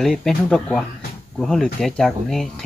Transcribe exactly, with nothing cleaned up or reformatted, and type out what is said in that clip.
Li bên hông đó quá của họ lừa tiền cha cũng đi.